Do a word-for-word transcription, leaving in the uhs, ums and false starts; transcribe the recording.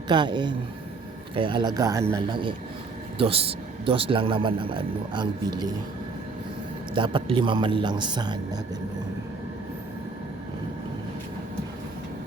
Kain. Kaya alagaan na lang eh. Dos, dos lang naman ang ano, ang bili. Dapat lima man lang sana, ganun.